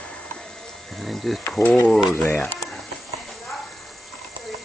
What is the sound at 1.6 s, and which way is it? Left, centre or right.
Speech, left.